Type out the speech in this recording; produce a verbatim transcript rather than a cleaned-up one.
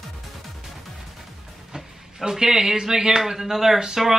Okay, here's Mike here with another Sauron.